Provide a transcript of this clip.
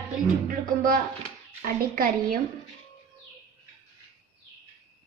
അടുപ്പിൽ ചുട്ടെടുക്കുമ്പോൾ അടിക്കരിയും.